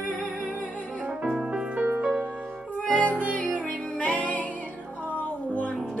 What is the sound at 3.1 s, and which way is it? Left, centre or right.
Music, right.